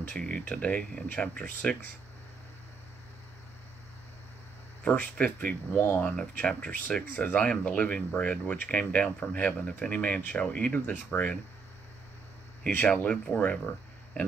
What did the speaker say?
To you today in chapter 6. Verse 51 of chapter 6 says, I am the living bread which came down from heaven. If any man shall eat of this bread, he shall live forever. And